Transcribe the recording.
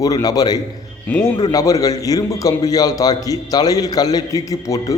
ஒரு நபரை 3 நபர்கள் இரும்பு கம்பியால் தாக்கி தலையில் கல்லை தூக்கி போட்டு.